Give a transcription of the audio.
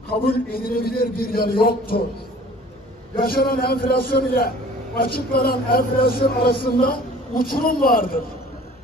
Kabul edilebilir bir yanı yoktur. Yaşanan enflasyon ile açıklanan enflasyon arasında uçurum vardır.